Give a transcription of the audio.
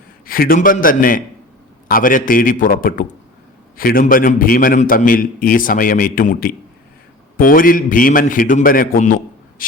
ഹിഡുംബൻ തന്നെ അവരെ തേടി പുറപ്പെട്ടു. ഹിഡുംബനും ഭീമനും തമ്മിൽ ഈ സമയം ഏറ്റുമുട്ടി. പോരിൽ ഭീമൻ ഹിഡുംബനെ കൊന്നു.